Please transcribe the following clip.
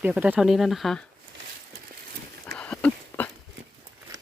เดียวก็ได้เท่านี้แล้วนะคะ